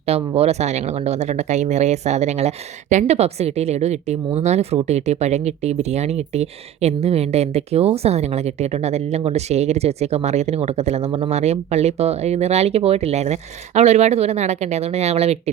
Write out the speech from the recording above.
ഇഷ്ടം പോലെ സാധനങ്ങൾ കൊണ്ടുവന്നിട്ടുണ്ട്. കൈ നിറയെ സാധനങ്ങൾ. 2 പപ്സ് കിട്ടി, ലഡു കിട്ടി, 3-4 ഫ്രൂട്ട് കിട്ടി, പഴം കിട്ടി, ബിരിയാണി കിട്ടി, എന്ന് വേണ്ട എന്തൊക്കെയോ സാധനങ്ങൾ കിട്ടിയിട്ടുണ്ട്. അതെല്ലാം കൊണ്ട് ശേഖരിച്ച് വെച്ചേക്കും. മറിയത്തിന് കൊടുക്കത്തില്ലെന്ന് പറഞ്ഞു. മറിയം പള്ളി റാലിക്ക് പോയിട്ടില്ലായിരുന്നു. അവൾ ഒരുപാട് ദൂരം നടക്കണ്ടേ, അതുകൊണ്ട് ഞാൻ അവളെ വിട്ടില്ല.